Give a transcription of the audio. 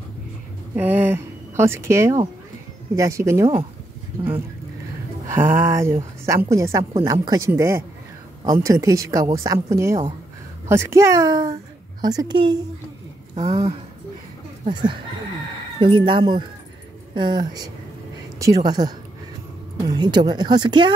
예, 허스키예요. 이 자식은요. 아주 쌈꾼이에요. 쌈꾼. 암컷인데 엄청 대식가고 쌈꾼이에요. 허스키야, 허스키. 아, 그래서 여기 나무 뒤로 가서 이쪽으로 허스키야.